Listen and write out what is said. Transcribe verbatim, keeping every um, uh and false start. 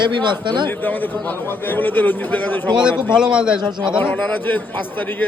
Heavy মাছ, তাই না? রঞ্জিত আমাদের খুব ভালো মাছ দেয় বলে তো রঞ্জিতের কাছে সব তোমাদের খুব ভালো মাছ দেয় সবসময়, তাই না? আমার অর্ডার আছে পাঁচ তারিখে।